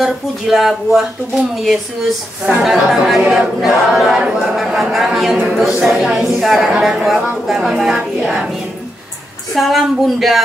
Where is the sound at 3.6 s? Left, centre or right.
Centre.